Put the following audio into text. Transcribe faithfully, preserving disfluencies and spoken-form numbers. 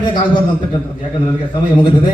ಆಗಬಾರ್ದು ಅಂತಕ್ಕಂಥದ್ದು. ಯಾಕಂದ್ರೆ ನನಗೆ ಸಮಯ ಮುಗಿದಿದೆ.